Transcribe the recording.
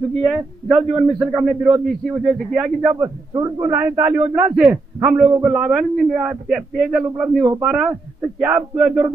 चुकी है। जल जीवन मिशन का हमने विरोध भी इसी वजह से किया कि जब सूरजकुंड रानीताल योजना से हम लोगों को लाभान्वित पेयजल उपलब्ध नहीं हो पा रहा तो क्या जरूरत।